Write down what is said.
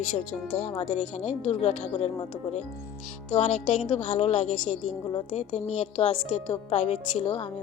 বিসর্জন দেয় আমাদের এখানে দুর্গা ঠাকুরের মতো করে। তো অনেকটা কিন্তু ভালো লাগে সেই দিনগুলোতে। তো মেয়ের তো আজকে তো প্রাইভেট ছিল, আমি।